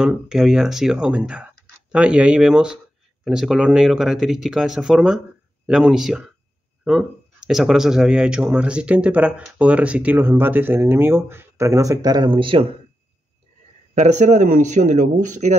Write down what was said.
Que había sido aumentada. Y ahí vemos en ese color negro característica de esa forma la munición, ¿no? Esa coraza se había hecho más resistente para poder resistir los embates del enemigo, para que no afectara la munición. La reserva de munición del obús era